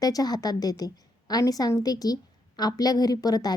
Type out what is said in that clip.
त्याच्या हातात देते आणि सांगते की आपल्या घरी परत आली.